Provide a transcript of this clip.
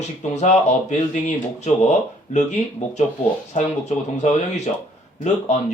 동사, a building이 목적어, look이 목적보어, 사형 목적어 동사 원형이죠. Look.